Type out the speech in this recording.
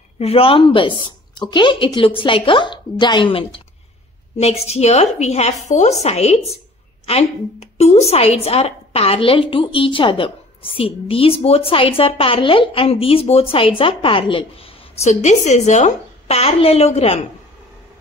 Rhombus. Okay, it looks like a diamond. Next here we have four sides and two sides are parallel to each other. See, these both sides are parallel and these both sides are parallel. So this is a parallelogram.